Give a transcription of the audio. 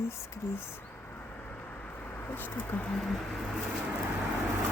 Скрізь. Бачите, яка гарна.